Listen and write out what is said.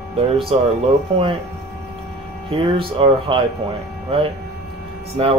There's our low point. Here's our high point, right? So now